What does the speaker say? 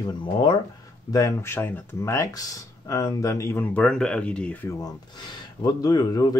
Even more, then shine at max, and then even burn the LED if you want. What do you do?